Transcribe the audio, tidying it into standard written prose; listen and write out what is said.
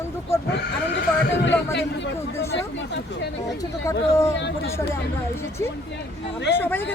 আনন্দ করবো, আনন্দ করাটাই হলো আমাদের মুখ্য উদ্দেশ্য। ছোটোখাটো পরিসরে আমরা এসেছি, আমরা সবাই।